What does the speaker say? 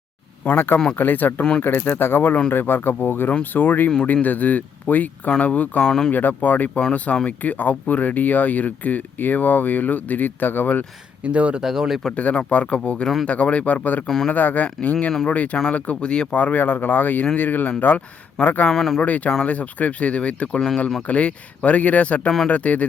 வணக்கம் மக்களை, சற்று முன் கிடைத்த தகவல் ஒன்றை பார்க்க போகிறோம். சோழி முடிந்தது, பொய் கனவு காணும் எடப்பாடி பழனிசாமிக்கு ஆப்பு ரெடியா இருக்கு, எ.வ. வேலு திடீர் தகவல். இந்த ஒரு தகவலை பற்றி தான் நான் பார்க்க போகிறோம். தகவலை பார்ப்பதற்கு முன்னதாக நீங்கள் நம்மளுடைய சேனலுக்கு புதிய பார்வையாளர்களாக இருந்தீர்கள் என்றால் மறக்காமல் நம்மளுடைய சேனலை சப்ஸ்கிரைப் செய்து வைத்துக் கொள்ளுங்கள் மக்களே. வருகிற சட்டமன்ற தேர்தலில்.